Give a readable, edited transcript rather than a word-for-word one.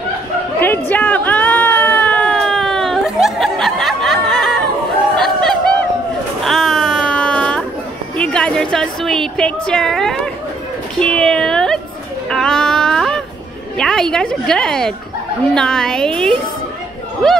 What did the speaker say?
Good job. Oh! Ah, you guys are so sweet. Picture. Cute. Ah. Yeah, you guys are good. Nice. Woo.